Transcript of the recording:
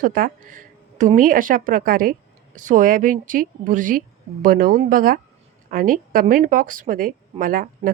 होता. तुम्ही अशा प्रकारे सोयाबीनची भुर्जी बनवून बघा आणि कमेंट बॉक्समध्ये मला.